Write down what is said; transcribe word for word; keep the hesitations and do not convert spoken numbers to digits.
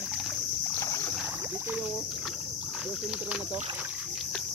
Dito yung, yung sentro na to.